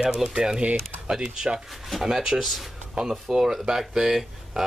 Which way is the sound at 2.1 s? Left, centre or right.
Right.